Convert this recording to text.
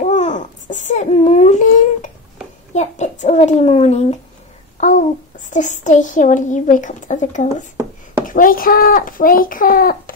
What? Is it morning? Yep, it's already morning. I'll just stay here while you wake up the other girls. Wake up, wake up.